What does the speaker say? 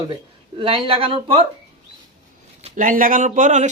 Line লাগানোর পর অনেক।